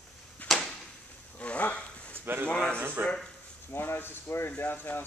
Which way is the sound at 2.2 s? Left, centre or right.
Right.